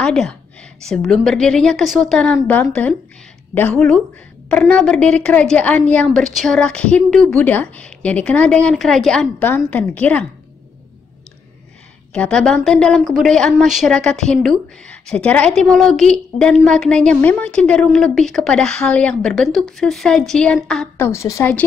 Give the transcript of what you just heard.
Ada sebelum berdirinya Kesultanan Banten, dahulu pernah berdiri kerajaan yang bercorak Hindu-Buddha yang dikenal dengan Kerajaan Banten Girang. Kata Banten dalam kebudayaan masyarakat Hindu, secara etimologi dan maknanya memang cenderung lebih kepada hal yang berbentuk sesajian atau sesajen.